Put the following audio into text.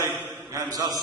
Miałem zaszczyt.